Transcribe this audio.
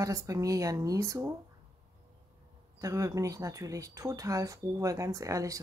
War das bei mir ja nie so. Darüber bin ich natürlich total froh, weil ganz ehrlich,